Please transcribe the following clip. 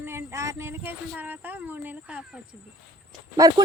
6 నెలలకి వేసిన తర్వాత 3 నెలలు కాపు వచ్చింది. మరి.